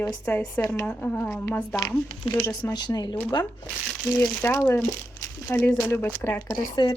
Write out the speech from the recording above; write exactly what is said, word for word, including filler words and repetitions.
Ось цей сир Маасдам, дуже смачний, любить. І взяли, Ліза любить крекери сир.